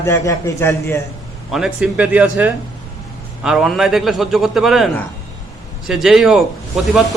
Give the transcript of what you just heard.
দেখ এক কেজি চাল দিয়ে। অনেক সিম্প্যাথি আছে। আর অন্যায় দেখলে সহ্য করতে পারেন? না। সে যেই হোক প্রতিবাদ।